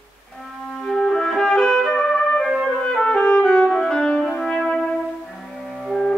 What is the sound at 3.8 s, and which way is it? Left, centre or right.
Brass instrument, centre.